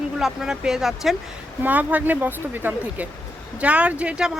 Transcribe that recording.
গুলো আপনারা পেয়ে যাচ্ছেন মা ভাগ্নে বস্ত্রবিতান থেকে। যার যেটা।